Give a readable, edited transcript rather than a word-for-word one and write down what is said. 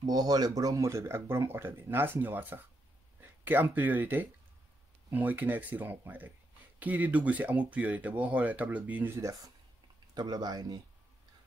Boo xoolee borom moto bi ak borom oto bi, naa si ñëwaat sax. Ki am priorité mooy ki nekk si rond point bi. Kii di dugg si amul priorité. Boo xoolee tableau bii ñu si def, tableau baa ngi nii.